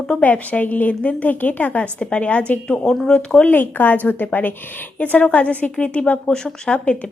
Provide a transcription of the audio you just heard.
ব্যবসায়িক লেনদেন থেকে টাকা আসতে পারে। আজ একটু অনুরোধ করলেই কাজ হতে পারে। এছাড়াও কাজে স্বীকৃতি বা প্রশংসা পেতে।